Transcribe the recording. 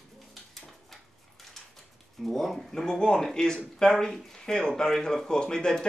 Number one. Number one is Berry Hill. Berry Hill, of course, made their